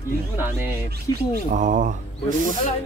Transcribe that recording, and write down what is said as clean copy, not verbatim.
1분 안에 피고 뭐 이런 거 할라.